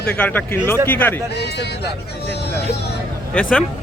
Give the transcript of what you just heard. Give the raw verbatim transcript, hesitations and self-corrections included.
গাড়িটা কিনলো, কি গাড়ি? S M.